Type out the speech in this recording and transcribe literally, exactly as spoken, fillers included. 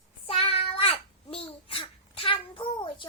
สวัสดีค่ะท่านผู้ช